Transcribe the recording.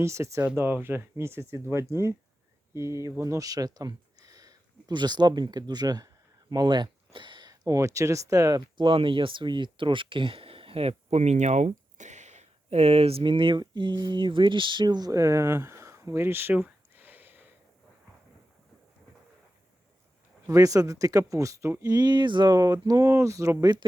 Місяця, да, вже місяці 2 дні, і воно ще там дуже слабеньке, дуже мале. О, через те плани я свої трошки поміняв, змінив і вирішив висадити капусту і заодно зробити.